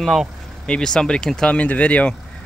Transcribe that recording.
Know. Maybe somebody can tell me in the video.